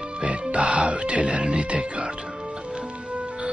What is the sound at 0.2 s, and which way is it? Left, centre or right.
Music, right.